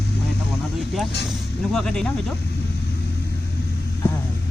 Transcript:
মই এটা বনালোঁ এতিয়া। এনেকুৱাকৈ দেই না বাইদেউ?